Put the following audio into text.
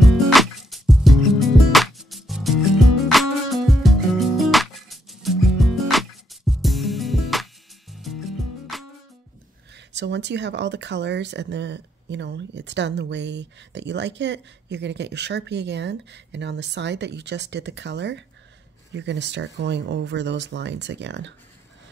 So once you have all the colors and it's done the way that you like it, you're going to get your Sharpie again, and on the side that you just did the color, you're going to start going over those lines again.